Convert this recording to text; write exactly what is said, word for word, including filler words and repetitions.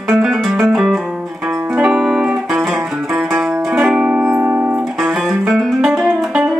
(no speech)